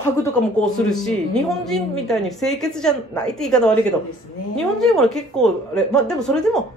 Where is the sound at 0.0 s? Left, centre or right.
Centre.